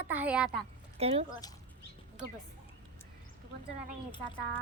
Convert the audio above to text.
आता आहे आता. करू. गं बस. तू कोणतं गाणं घ्यायचं आता?